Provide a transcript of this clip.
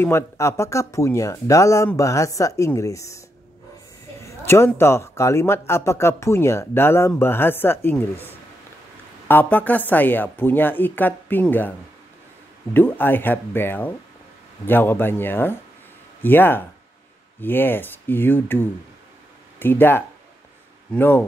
Kalimat apakah punya dalam bahasa Inggris. Contoh kalimat apakah punya dalam bahasa Inggris. Apakah saya punya ikat pinggang? Do I have belt? Jawabannya, ya. Yes, you do. Tidak. No.